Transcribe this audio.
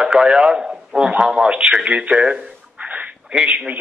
Կայան, ում համար չգիտեմ, ինչ։